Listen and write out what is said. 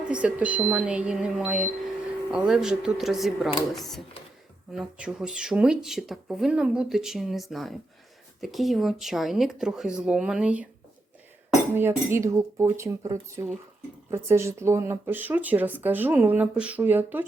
То, що в мене її немає, але вже тут розібралася. Воно чогось шумить, чи так повинно бути, чи не знаю. Такий його чайник, трохи зломаний. Ну, я відгук потім про це житло напишу чи розкажу. Ну, напишу я точно.